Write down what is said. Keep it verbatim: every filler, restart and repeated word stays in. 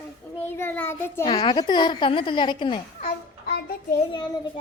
ഇനി ഇതൊന്ന് അടച്ചേ. ആ, അകത്ത് കയറിട്ട് എന്നിട്ടല്ലേ അടയ്ക്കുന്നേ. അടച്ചേ, ഞാനൊരു.